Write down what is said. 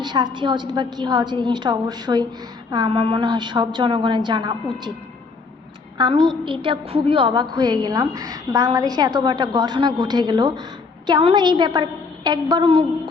শাস্তি হওয়া উচিত বা কী হওয়া উচিত, এই জিনিসটা অবশ্যই আমার মনে হয় সব জনগণের জানা উচিত। আমি এটা খুবই অবাক হয়ে গেলাম, বাংলাদেশে এত বড় একটা ঘটনা ঘটে গেল, কেন এই ব্যাপারে একবারও মুখ।